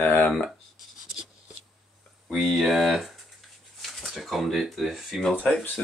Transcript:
We have to accommodate the female types.